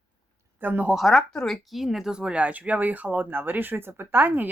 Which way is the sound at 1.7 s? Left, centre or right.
Centre.